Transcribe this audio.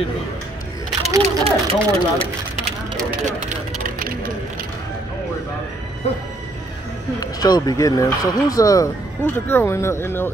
Don't worry about it. Don't worry about it. Show be getting there. So who's the girl in the?